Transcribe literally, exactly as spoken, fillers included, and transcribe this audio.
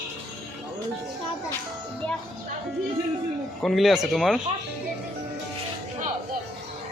কোনগুলি আছে তোমার?